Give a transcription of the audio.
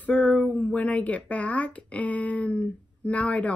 through when I get back, and now I don't.